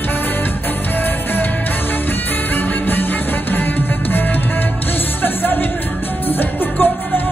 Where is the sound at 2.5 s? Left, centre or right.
Left.